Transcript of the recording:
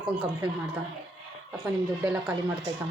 ಅಪ್ಪಂಗೆ ಕಂಪ್ಲೇಂಟ್ ಮಾಡ್ತಾನೆ, ಅಪ್ಪ ನಿಮ್ಮ ದುಡ್ಡೆಲ್ಲ ಖಾಲಿ ಮಾಡ್ತೈತಮ್ಮ.